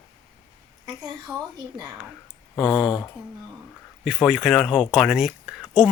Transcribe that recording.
I can hold him now. อ๋อ I cannot. Before you cannot hold. ก่อนอันนี้อุ้ม